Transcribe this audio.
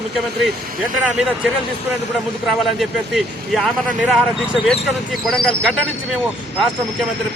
ముఖ్యమంత్రి వెంటనే మీద చర్యలు తీసుకునేందుకు కూడా ముందుకు రావాలని చెప్పేసి ఈ ఆమరణ నిరాహార దీక్ష వేదిక నుంచి, కొడంగల్ గడ్డ నుంచి మేము రాష్ట్ర ముఖ్యమంత్రి.